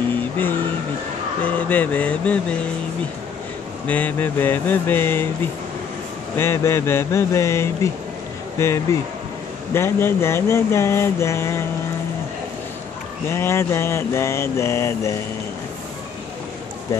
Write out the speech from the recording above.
Baby, baby, baby, baby, baby, baby, baby, baby, baby, baby, baby, da da da da da da, da da da da da.